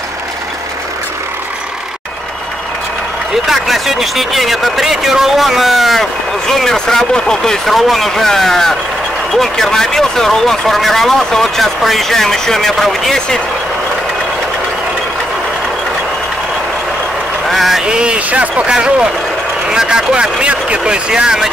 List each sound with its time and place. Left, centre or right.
3.4 s speech: centre
17.5 s a sound: centre
17.8 s speech: centre